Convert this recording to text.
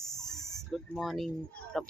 Good morning.